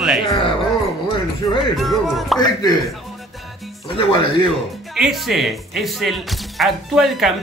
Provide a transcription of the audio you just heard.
Ah, vamos, bueno, lleva eso, loco. Este. ¿Dónde cuál es, Diego? Ese es el actual campeón.